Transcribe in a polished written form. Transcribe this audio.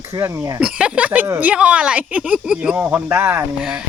เครื่องเนี่ย ยี่ห้ออะไร ยี่ห้อฮอนด้าเนี่ย